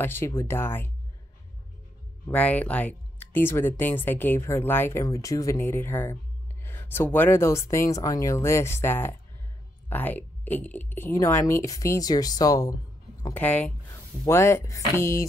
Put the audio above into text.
Like she would die, right? Like these were the things that gave her life and rejuvenated her. So what are those things on your list that, like, you know what I mean? It feeds your soul, okay? What feeds